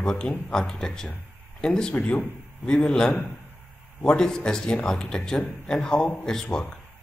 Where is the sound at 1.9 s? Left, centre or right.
Left.